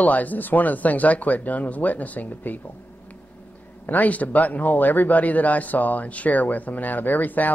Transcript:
Realize this, one of the things I quit doing was witnessing to people. And I used to buttonhole everybody that I saw and share with them, and out of every 1,000